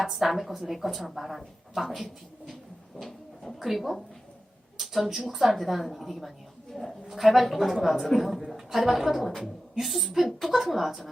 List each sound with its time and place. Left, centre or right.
0.0 s speech: centre